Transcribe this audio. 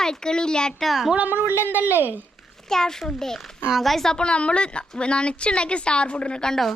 കഴിക്കണില്ല കേട്ടോ. മോൾ നമ്മുടെ വീട്ടിൽ എന്തല്ലേ? Star food. ആ ഗൈസ്, അപ്പോൾ നമ്മൾ നനച്ചുണ്ടാക്കിയ സ്റ്റാർ ഫുഡ് കണ്ടോ?